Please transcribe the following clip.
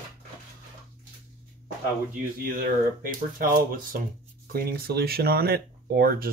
I would use either a paper towel with some cleaning solution on it, or just